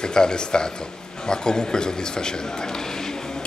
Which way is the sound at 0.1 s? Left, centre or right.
Left.